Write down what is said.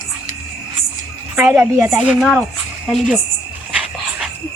આયરા બી હતા, અહીંયા મારો તમે જો.